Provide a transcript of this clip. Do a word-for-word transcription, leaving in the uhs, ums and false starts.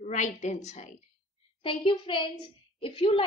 right hand side. Thank you friends. If you like